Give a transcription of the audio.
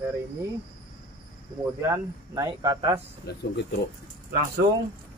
Ini kemudian naik ke atas, langsung ke truk. Langsung.